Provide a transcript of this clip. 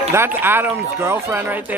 That's Adam's girlfriend right there.